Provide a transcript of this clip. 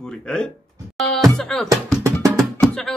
Haye. Saxoor.